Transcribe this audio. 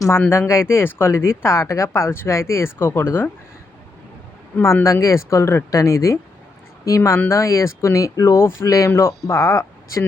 మందంగా అయితే వేసుకోవాలి. ఇది తాటగా పలచగా అయితే వేసుకోకూడదు, మందంగా వేసుకోవాలి రొట్టె అనేది. ఈ మందం వేసుకుని లో ఫ్లేమ్లో బాగా చిన్న.